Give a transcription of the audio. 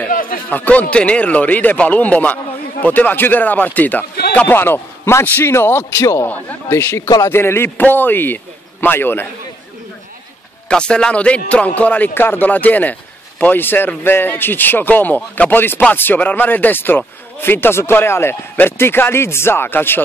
A contenerlo, ride Palumbo, ma poteva chiudere la partita. Capuano, Mancino, occhio, De Cicco la tiene lì, poi Maione. Castellano dentro, ancora Liccardo la tiene, poi serve Ciccio Como, che ha un po' di spazio per armare il destro, finta su Coreale, verticalizza, calcio.